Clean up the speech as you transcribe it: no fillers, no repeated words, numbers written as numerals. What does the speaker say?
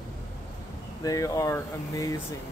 They are amazing.